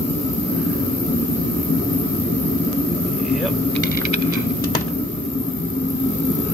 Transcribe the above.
Yep.